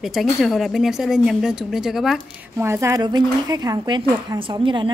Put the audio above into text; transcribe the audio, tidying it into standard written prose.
Để tránh cái trường hợp là bên em sẽ lên nhầm đơn trùng đơn cho các bác. Ngoài ra đối với những khách hàng quen thuộc, hàng xóm như là.